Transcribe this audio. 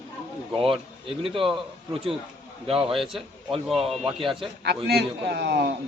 ঘর, এগুলি তো প্রচুর দেওয়া হয়েছে, অল্প বাকি আছে। আপনি ওইগুলিও করব।